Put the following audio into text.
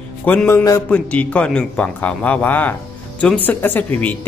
ၵူၼ်းမိူင်းၼႂ်းပိုၼ်ႉတီႈၵေႃႉၼိုင်ႈ ပွင်ႇၶၢဝ်ႇမႃးဝႃႈ ၸုမ်းသိုၵ်း SSPP တႄႇ